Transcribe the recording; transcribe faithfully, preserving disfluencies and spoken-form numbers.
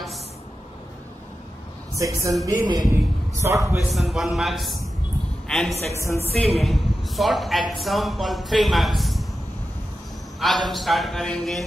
Section B में भी short question one marks and section C में short example three marks. आज हम स्टार्ट करेंगे।